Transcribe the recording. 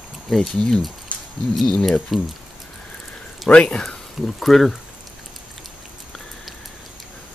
It's you. You eating that food. Right, little critter?